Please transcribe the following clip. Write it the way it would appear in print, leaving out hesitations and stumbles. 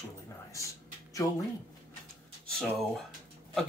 Really nice. Jolene. So,